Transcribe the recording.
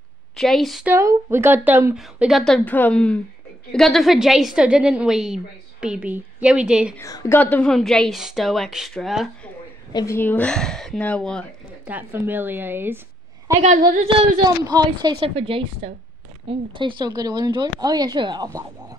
J-Sto? We got them from J-Sto, didn't we, BB? Yeah, we did. We got them from J-Sto Extra. If you know what that familiar is. Hey guys, what does those pies taste like for J-Sto? Tastes so good. You want to enjoy? Oh yeah, sure.